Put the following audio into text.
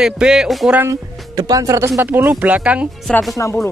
TB ukuran depan 140, belakang 160.